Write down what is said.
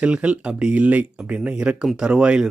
செல்கள் அப்படி இல்லை அப்படின்னா இறக்கும் தருவாயில்.